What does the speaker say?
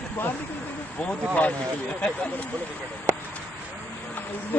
बाहर निकल गए। बहुत ही बाहर निकले।